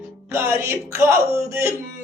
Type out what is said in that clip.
Garip kaldım.